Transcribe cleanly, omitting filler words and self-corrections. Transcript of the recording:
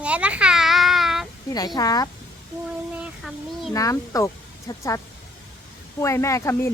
แล้วนะคะ ที่ไหนครับ ห้วยแม่ขมิ้น น้ำตกชัดๆ ห้วยแม่ขมิ้น